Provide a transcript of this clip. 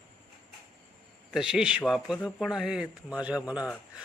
तशी श्वापदं पण आहेत माझ्या मनात.